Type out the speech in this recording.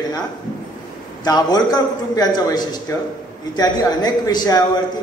दाभोलकर कुटुंबियांचं वैशिष्ट्य इत्यादी अनेक विषयावरती.